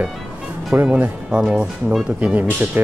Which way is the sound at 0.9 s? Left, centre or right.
Centre.